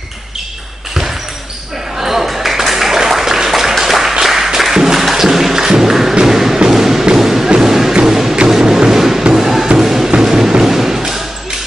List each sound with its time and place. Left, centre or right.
2.0 s a sound: centre
4.1 s music: centre
6.2 s thump: centre
7.2 s music: centre
7.4 s music: centre
10.2 s a sound: centre
10.6 s thump: centre